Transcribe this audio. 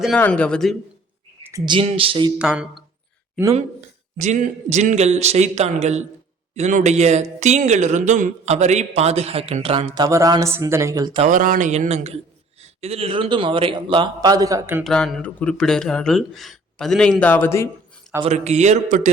14வது ஜின் ஷைத்தான், இன்னும் ஜின்கள் ஷைத்தான்கள் இதனுடைய தீங்கிலிருந்தும் அவரை பாதுகாக்கின்றான். தவறான சிந்தனைகள், தவறான எண்ணங்கள் இதிலிருந்தும் அவரை அல்லாஹ் பாதுகாக்கின்றான் என்று குறிப்பிடுகிறார்கள். 15வது அவருக்கு ஏற்பட்டு